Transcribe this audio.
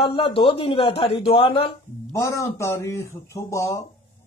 اللہ 2 دن وے تھاری دعا نال۔ 12 تاریخ صبح۔